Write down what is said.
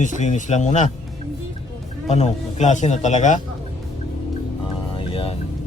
Linis-linis lang muna. Hindi po. Ano? Klase na talaga? Ayan.